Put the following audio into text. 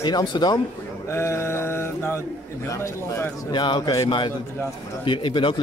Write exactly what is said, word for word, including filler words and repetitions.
In Amsterdam? Uh, nou, in heel Nederland eigenlijk. Ja, oké, maar ik ben ook